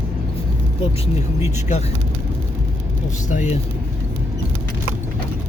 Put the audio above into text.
W bocznych uliczkach powstaje.